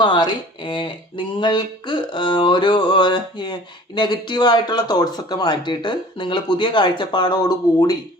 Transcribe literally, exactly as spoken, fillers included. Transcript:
മാറി നിങ്ങൾക്ക് ഒരു നെഗറ്റീവായിട്ടുള്ള തോട്ട്സൊക്കെ മാറ്റിയിട്ട് നിങ്ങൾ പുതിയ കാഴ്ചപ്പാടോടുകൂടി.